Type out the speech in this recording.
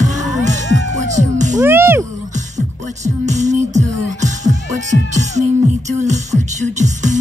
Look what you made me do. Look what you made me do. Look what you just made me do. Look what you just made.